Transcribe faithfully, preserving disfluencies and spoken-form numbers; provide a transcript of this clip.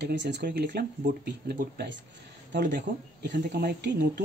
এটাকে আমি চেঞ্জ করে কি লিখলাম? বোট পি, মানে বোট প্রাইস। তাহলে দেখো, এখান থেকে আমার একটি নতুন।